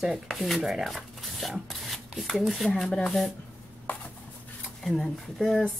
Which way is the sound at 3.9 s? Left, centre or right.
Left.